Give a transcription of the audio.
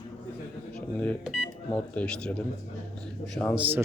Şimdi mod değiştirelim. Şu an sırt.